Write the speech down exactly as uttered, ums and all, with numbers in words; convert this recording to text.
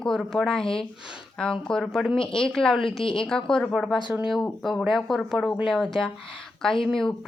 कोरफड आहे. कोरफड मी एक लावली ती एका कोरफडपासून एव एवढ्या कोरफड उगल्या होत्या. काही मी उप.